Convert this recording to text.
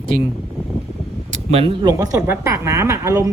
จริง เหมือนหลวงพ่อสดวัดปากน้ำอ่ะอารมณ์